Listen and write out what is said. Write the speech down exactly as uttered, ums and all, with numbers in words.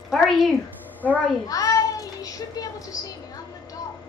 Where are you? Where are you? I you should be able to see me. I'm the dot.